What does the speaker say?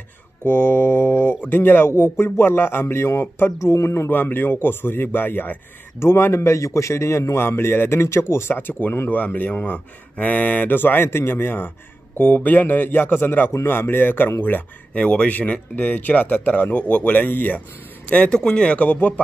Ka di nyɛla o kuli bɔrila amiliya ŋɔ pa doo ŋun niŋdi o amiliya ŋɔ ka o suhuri gbaai yaɣi. Doo maa ni mali yiko shɛli din yɛn niŋ o amiliya la, dini n-chɛ ka o saɣi ti ka o niŋdi o amiliya ŋɔ maa. Di zuɣu a yɛn ti nyami yaa ka bɛ yɛli ni Yaakaza ni daa kuli niŋ amiliya ka di ŋuhi la, o bi ʒini di chira ata tariga ni o lan yiya. Ti kuli nyɛya ka bɛ bo paɣa.